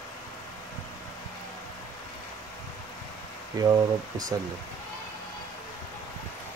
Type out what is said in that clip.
يا رب سلم.